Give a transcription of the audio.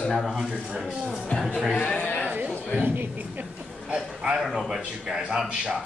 Not 100 race. It's kind of crazy. I don't know about you guys, I'm shocked.